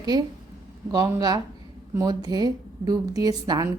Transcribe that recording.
গঙ্গা মধ্যে ডুব দিয়ে স্নান।